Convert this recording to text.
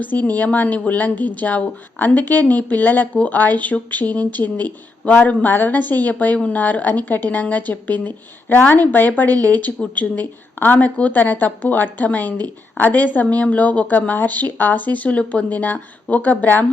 నియమాన్ని ఉల్లంఘించావు. అందుకే నీ పిల్లలకు ఆయుష్ క్షీణించింది. వారు మరణశయ్యపై ఉన్నారు అని కఠినంగా చెప్పింది. రాణి భయపడి లేచి కూర్చుంది. ఆమెకు తన తప్పు అర్థమైంది. అదే సమయంలో ఒక మహర్షి ఆశీస్సులు పొందిన ఒక బ్రాహ్మణుడు.